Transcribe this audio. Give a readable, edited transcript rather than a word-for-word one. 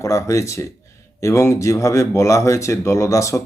করা হয়েছে এবং যেভাবে বলা হয়েছে দলদাসত্ব।